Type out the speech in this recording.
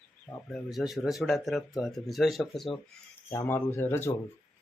આપણે હવે જોઈશું રસોડા તરફ. તો આ તમે જોઈ શકો છો કે અમારું છે રસોડું.